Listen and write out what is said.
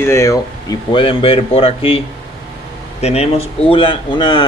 Video y pueden ver por aquí tenemos una